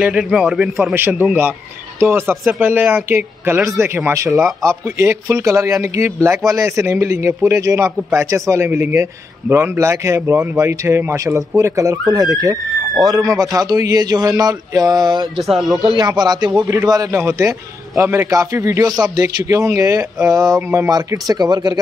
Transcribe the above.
Related मैं और भी इंफॉर्मेशन दूंगा। तो सबसे पहले यहाँ के कलर्स देखें माशाल्लाह, आपको एक फुल कलर यानी कि ब्लैक वाले ऐसे नहीं मिलेंगे, पूरे जो है ना आपको पैचेस वाले मिलेंगे। ब्राउन ब्लैक है, ब्राउन वाइट है, माशाल्लाह पूरे कलरफुल है देखें। और मैं बता दूँ ये जो है ना जैसा लोकल यहाँ पर आते वो ब्रीड वाले नहीं होते। मेरे काफ़ी वीडियोस आप देख चुके होंगे, मैं मार्केट से कवर करके।